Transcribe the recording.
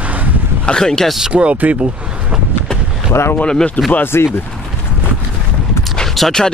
I couldn't catch the squirrel, people, but I don't want to miss the bus either. So I tried